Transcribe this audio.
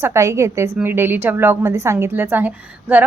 सकाळी घेतेच, मी डेलीच्या व्लॉगमध्ये सांगितलंच आहे. गरम.